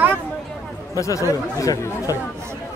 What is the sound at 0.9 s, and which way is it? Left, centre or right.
Speech, left.